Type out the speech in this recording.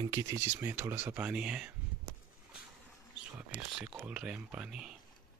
टंकी थी जिसमें थोड़ा सा पानी है, सो अभी उससे खोल रहे हैं हम पानी।